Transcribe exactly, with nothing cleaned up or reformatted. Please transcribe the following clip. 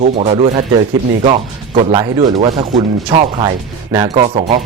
ของเราด้วยถ้าเจอคลิปนี้ก็กดไลค์ให้ด้วย หรือว่าถ้าคุณชอบใครนะก็ส่งข้อ